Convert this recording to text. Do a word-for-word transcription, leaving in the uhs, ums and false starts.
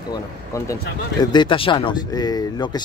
Bueno, contento. Eh, detallanos eh, lo que